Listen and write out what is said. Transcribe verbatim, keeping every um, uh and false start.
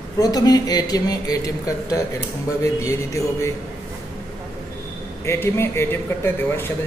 প্রথমে এটিএমে এটিএম কার্ডটা এরকমভাবে দিয়ে দিতে হবে। এটিএমে এটিএম কার্ডটা দেওয়ার সাথে।